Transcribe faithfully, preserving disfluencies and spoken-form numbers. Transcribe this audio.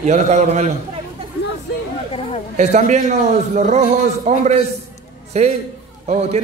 ¿Y dónde está Gordomelo? No sé. ¿Están bien los, los rojos, hombres? ¿Sí? ¿O tienen